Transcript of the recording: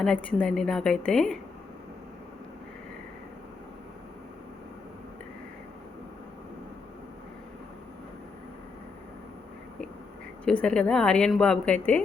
నచ్చిందండి నాకైతే. చూసారు కదా, ఆర్యన్ బాబుకి అయితే.